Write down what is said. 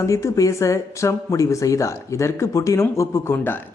சந்தித்து பேச ட்ரம்ப் முடிவு செய்தார். இதற்கு புட்டினும் ஒப்புக்கொண்டார்.